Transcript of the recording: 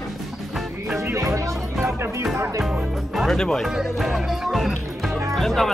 Interview, birthday boy. Birthday boy. Ilan taon ka